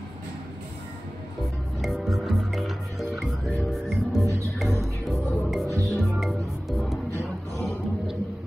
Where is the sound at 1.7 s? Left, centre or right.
Centre.